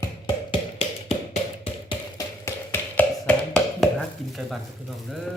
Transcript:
อีสานหากินไก่บ้านครับพี่น้องเด้